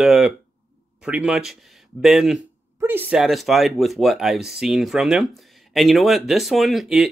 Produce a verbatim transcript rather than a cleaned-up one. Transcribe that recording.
Uh, pretty much been pretty satisfied with what I've seen from them. And you know what? This one, it